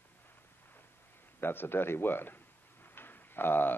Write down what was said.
That's a dirty word.